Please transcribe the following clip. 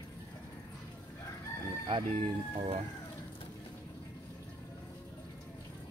We add in our